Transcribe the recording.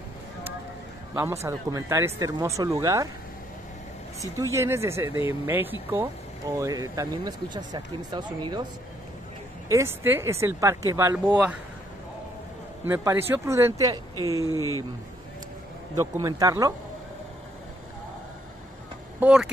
Vamos a documentar este hermoso lugar. Si tú vienes de México o también me escuchas aquí en Estados Unidos, este es el Parque Balboa. Me pareció prudente documentarlo porque